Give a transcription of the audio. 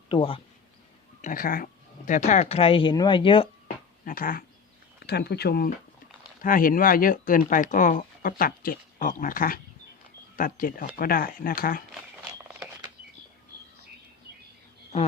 ตัว นะคะ แต่ถ้าใครเห็นว่าเยอะ นะคะ ท่านผู้ชม ถ้าเห็นว่าเยอะเกินไปก็ตัด7ออกนะคะ ตัด7ออกก็ได้นะคะ